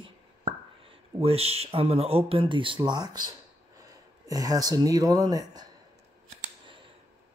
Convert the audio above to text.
Which I'm going to open these locks. It has a needle on it.